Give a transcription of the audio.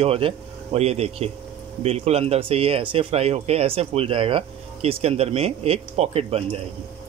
हो जाए। और ये देखिए बिल्कुल अंदर से ये ऐसे फ्राई होके ऐसे फूल जाएगा कि इसके अंदर में एक पॉकेट बन जाएगी।